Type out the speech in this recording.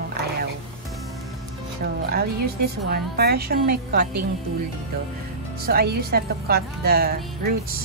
Ayaw. So, I'll use this one. Para siyang may cutting tool dito. So, I use that to cut the roots.